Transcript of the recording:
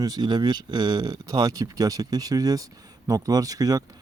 İle bir takip gerçekleştireceğiz. Noktalar çıkacak.